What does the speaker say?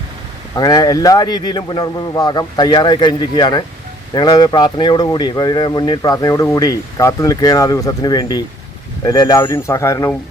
അങ്ങനെ എല്ലാ രീതിയിലും പുന്നപ്പറമ്പ് വിഭാഗം തയ്യാറായി കഴിഞ്ഞിരിക്കുകയാണ്. ഞങ്ങളത് പ്രാർത്ഥനയോടുകൂടി, ഇവരുടെ മുന്നിൽ പ്രാർത്ഥനയോടുകൂടി കാത്തു നിൽക്കുകയാണ് ആ ദിവസത്തിന് വേണ്ടി. അതിലെല്ലാവരും സഹകരണവും.